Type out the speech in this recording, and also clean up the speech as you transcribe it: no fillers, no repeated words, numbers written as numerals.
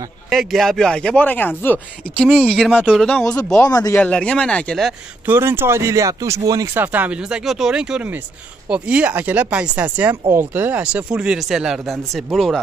Gap yo'q aka, bor ekan-ku. 2024 dan o'zi bormi deganlarga mana akalar, 4-oy deyilyapti ushbu Onix avtomobilimiz. Aka, o'tavering, ko'rinmaysiz. Xo'p, и akalar, pozitsiyasi ham 6, ana shu full versiyalaridan desak bo'laveradi.